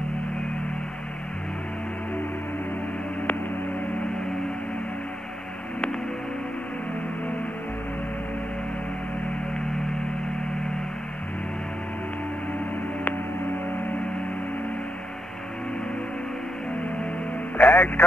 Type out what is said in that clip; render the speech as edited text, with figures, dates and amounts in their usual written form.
Ash.